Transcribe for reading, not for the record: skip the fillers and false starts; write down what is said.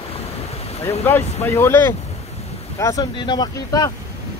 Ayun guys, may huli. Kaso hindi na makita.